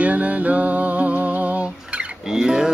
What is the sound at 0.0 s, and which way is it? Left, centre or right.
Music, right.